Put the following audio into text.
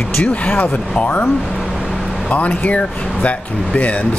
You do have an arm on here that can bend.